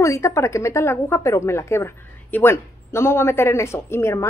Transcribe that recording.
Ruedita para que meta la aguja, pero me la quebra. Y bueno, no me voy a meter en eso. Y mi hermana.